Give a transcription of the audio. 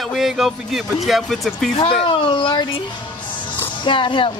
We ain't gonna forget, but you gotta put your piece back. Oh, Lordy. God help me.